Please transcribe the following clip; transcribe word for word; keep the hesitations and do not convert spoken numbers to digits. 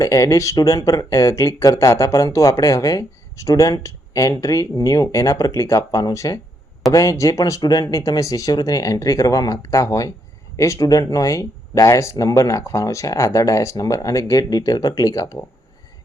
Edit student પર click કરતા હતા, પરંતુ આપણે હવે student entry new એના પર ક્લિક આપવાનું છે. હવે જે પણ સ્ટુડન્ટની તમે શિષ્યવૃત્તિની એન્ટ્રી કરવા માંગતા હોય એ સ્ટુડન્ટનો અહીં ડાયસ નંબર નાખવાનો છે, આધાર ડાયસ નંબર, અને ગેટ ડિટેલ પર ક્લિક આપો.